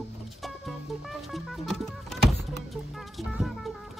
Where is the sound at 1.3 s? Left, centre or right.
Centre.